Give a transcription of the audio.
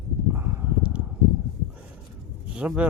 Забираю.